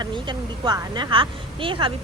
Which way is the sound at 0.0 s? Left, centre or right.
Centre.